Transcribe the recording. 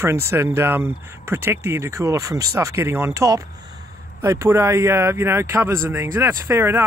And protect the intercooler from stuff getting on top, they put a you know, covers and things, and that's fair enough.